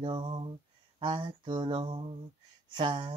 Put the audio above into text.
の後の。